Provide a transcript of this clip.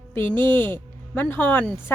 ปีนี้มันฮ้อน